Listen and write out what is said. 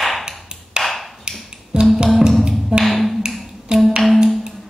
Pam, pam, pam, pam, pam.